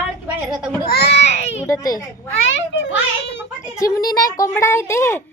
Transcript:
बाहेर आता उडत. उडत आहे. चिमणी नाही, कोंबडा आहे ते.